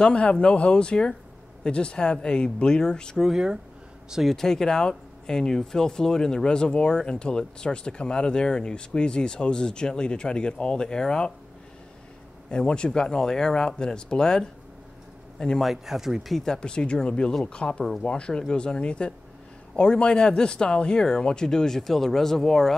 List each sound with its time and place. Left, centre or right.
0.0 s speech: centre
3.3 s speech: centre
4.3 s speech: centre
12.4 s a man's voice: centre
15.6 s speech: centre
16.5 s speech: centre